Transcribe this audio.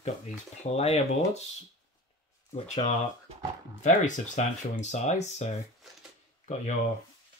Got these player boards, which are very substantial in size. So got your